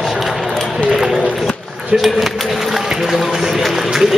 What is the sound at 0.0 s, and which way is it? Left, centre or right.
Run, centre.